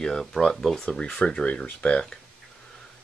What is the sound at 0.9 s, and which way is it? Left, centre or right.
Speech, left.